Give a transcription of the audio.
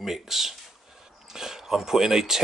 Mix. I'm putting a